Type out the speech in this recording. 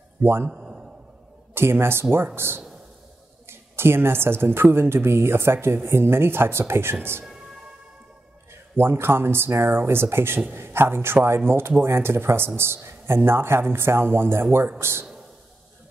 1. TMS works. TMS has been proven to be effective in many types of patients. One common scenario is a patient having tried multiple antidepressants and not having found one that works.